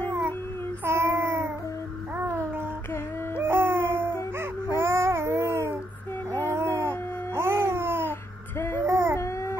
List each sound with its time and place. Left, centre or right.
0.8 s child singing: right
3.3 s music: right
4.6 s baby cry: right
6.4 s babbling: right
8.5 s music: left
8.8 s a sound: right
9.1 s baby cry: left